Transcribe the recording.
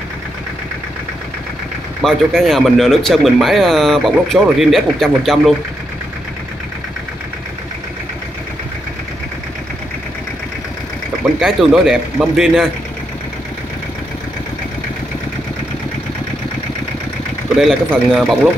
Bao cho cả nhà mình nước sơn mình máy bọng lót số là riêng đét 100% luôn. Cặp bánh cái tương đối đẹp, mâm riêng ha. Còn đây là cái phần bọng lót.